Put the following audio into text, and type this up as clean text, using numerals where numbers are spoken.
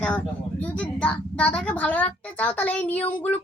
যদি দাদাকে ভালো রাখতে চাও তাহলে এই নিয়মগুলো।